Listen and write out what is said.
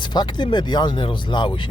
Fakty medialne rozlały się.